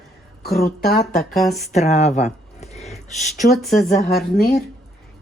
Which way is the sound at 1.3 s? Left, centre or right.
Centre.